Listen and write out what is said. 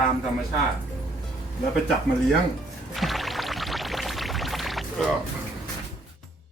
ามธรรมชาติ แล้วไปจับมาเลี้ยง Ja.